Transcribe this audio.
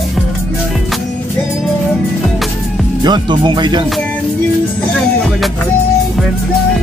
Yun, tubong kayo dyan. Hindi ka ba dyan, tol?